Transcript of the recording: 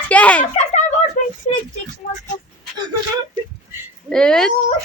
Gel. Arkadaşlar var, ben sürekli çektim arkadaşlar. Evet.